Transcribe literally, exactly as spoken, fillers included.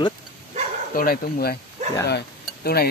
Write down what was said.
Tô này tô mười. Dạ. Rồi, tô này.